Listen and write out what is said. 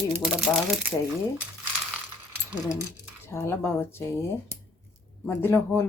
ఇవి కూడా బాగా వచ్చాయి చూడండి, చాలా బాగా వచ్చాయి. మధ్యలో హోల్.